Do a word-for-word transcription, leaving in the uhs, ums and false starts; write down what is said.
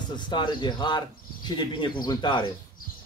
Stare de har și de binecuvântare.